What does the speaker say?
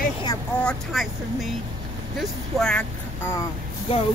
They have all types of meat. This is where I go.